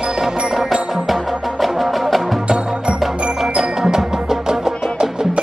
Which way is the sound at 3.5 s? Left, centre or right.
Right.